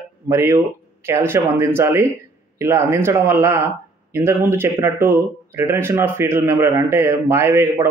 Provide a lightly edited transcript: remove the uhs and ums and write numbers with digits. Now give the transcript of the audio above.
మరియు కాల్షియం అందించాలి. ఇలా అందించడం వల్ల ఇంతకుముందు చెప్పినట్టు retention of foetal membrane అంటే మాయవేయకపోవడం.